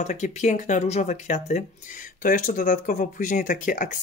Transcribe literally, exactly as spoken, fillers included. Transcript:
Ma takie piękne różowe kwiaty. To jeszcze dodatkowo później takie